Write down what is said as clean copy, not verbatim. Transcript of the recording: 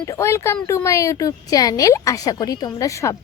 Welcome to my YouTube channel. আশা করি তোমরা সব।